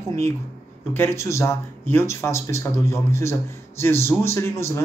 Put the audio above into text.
Comigo, eu quero te usar e eu te faço pescador de homens. Ou seja, Jesus, ele nos